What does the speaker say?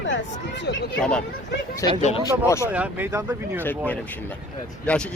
Sıkıntı yok. Okey. Tamam. Çekmeyelim şimdi. Boş ver. Ya, meydanda biniyor bu Çekmeyelim şimdi. Evet. Gerçi.